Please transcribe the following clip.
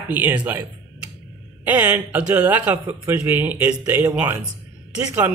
In his life. And the last card for this reading is the Eight of Wands. This card